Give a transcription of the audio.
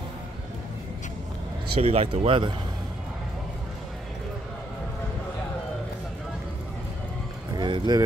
Chilly like the weather. I get lit.